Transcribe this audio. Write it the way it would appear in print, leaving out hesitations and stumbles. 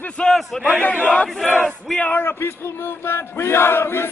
Officers! Protect your officers! We are a peaceful movement. We are a peaceful.